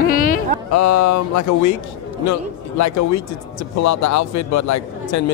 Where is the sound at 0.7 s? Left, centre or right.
Left.